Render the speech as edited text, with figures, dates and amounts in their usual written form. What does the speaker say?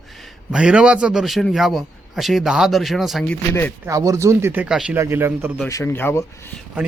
भैरवाचं दर्शन घ्यावं. असे 10 दर्शनं सांगितलेले आहेत, ते आवर्जून तिथे काशीला गेल्यानंतर दर्शन घ्यावं. आणि